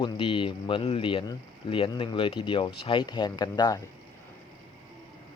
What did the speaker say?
อุ่นดีเหมือนเหรียญเหรียญหนึ่งเลยทีเดียว ใช้แทนกันได้